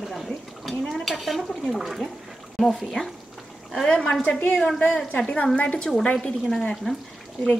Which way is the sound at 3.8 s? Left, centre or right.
Centre.